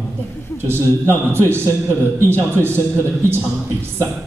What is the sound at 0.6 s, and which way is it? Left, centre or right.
A man's voice, right.